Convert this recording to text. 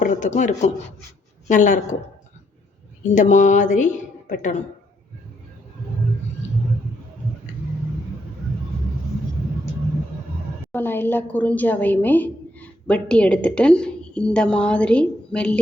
சாப்பிட்றதுக்கும் இருக்கும், நல்லாயிருக்கும். இந்த மாதிரி வெட்டணும். இப்போ நான் எல்லா குறிஞ்சாவையுமே வெட்டி எடுத்துட்டேன். இந்த மாதிரி.